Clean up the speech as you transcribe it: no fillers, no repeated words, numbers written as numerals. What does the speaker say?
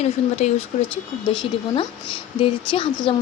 রসুন বাটা ইউজ করেছি, খুব বেশি দেবো না। দিয়ে দিচ্ছি হাফ চা চামচ।